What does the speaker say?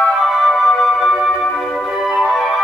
(no speech)